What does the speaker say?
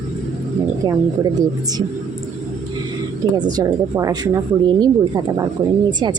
দেখো কেমন করে দেখছে। ঠিক আছে, চলো এদের পড়াশোনা করিয়ে নিই, বই খাতা বার করে নিয়েছি। আজকে।